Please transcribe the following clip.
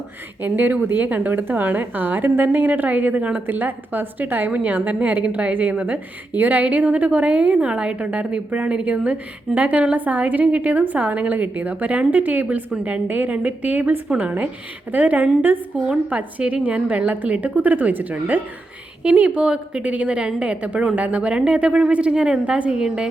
എന്റെ ഒരു പുതിയ കണ്ടുപിടുത്തമാണ്. ആരും തന്നെ ഇങ്ങനെ ട്രൈ ചെയ്ത് കാണത്തില്ല. ഫസ്റ്റ് ടൈം ഞാൻ തന്നെ ആയിരിക്കും ട്രൈ ചെയ്യുന്നത്. ഈ ഒരു ഐഡിയ തോന്നിട്ട് കുറേ നാളായിട്ടുണ്ടായിരുന്നു. ഇപ്പോഴാണ് എനിക്കൊന്ന് ഉണ്ടാക്കാനുള്ള സാഹചര്യം കിട്ടിയതും സാധനങ്ങൾ കിട്ടിയതും. അപ്പോൾ 2 table spoon, 2 table സ്പൂണാണ്. അതായത് 2 സ്പൂൺ പച്ചരി ഞാൻ വെള്ളത്തിലിട്ട് കുതിർത്ത് വെച്ചിട്ടുണ്ട്. ഇനിയിപ്പോൾ കിട്ടിയിരിക്കുന്ന 2 ഏത്തപ്പഴം ഉണ്ടായിരുന്നു. അപ്പോൾ 2 ഏത്തപ്പഴം വെച്ചിട്ട് ഞാൻ എന്താ ചെയ്യേണ്ടത്?